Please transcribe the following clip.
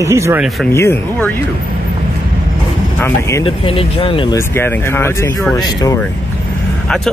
He's running from you. Who are you? I'm an independent journalist gathering content for a story. I told